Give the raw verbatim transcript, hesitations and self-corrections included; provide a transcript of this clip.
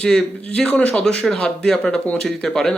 যে যে কোনো সদস্যের হাত দিয়ে আপনারা পৌঁছে দিতে পারেন।